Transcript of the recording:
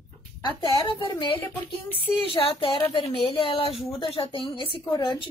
A terra vermelha, porque em si já a terra vermelha, ela ajuda, já tem esse corante.